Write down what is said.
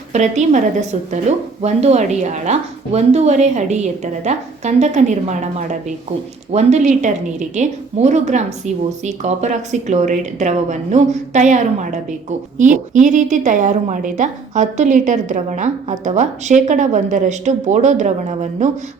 ಪ್ರತಿ ಮರದ ಸುತ್ತಲೂ 1 ಅಡಿ ಆಳ, 1.5 ಅಡಿ ಎತ್ತರದ ಕಂದಕ ನಿರ್ಮಾಣ ಮಾಡಬೇಕು. 1 ಲೀಟರ್ ನೀರಿಗೆ 3 gram COC copper oxychloride ದ್ರವವನ್ನು ತಯಾರು ಮಾಡಬೇಕು. ಈ ರೀತಿ ತಯಾರು ಮಾಡಿದ 10 ಲೀಟರ್ ದ್ರವಣ ಅಥವಾ 1%ರಷ್ಟು ಬೋಡೋ ದ್ರವಣವನ್ನು.